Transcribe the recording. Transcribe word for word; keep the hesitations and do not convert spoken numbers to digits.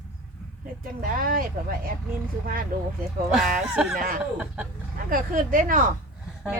เฮ็ดจังได้เพราะว่าแอดมินคือมาดูเสียเพราะว่าสินะ มันก็ขึ้นได้เนาะ